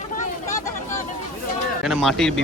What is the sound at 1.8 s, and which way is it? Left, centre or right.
Speech, centre.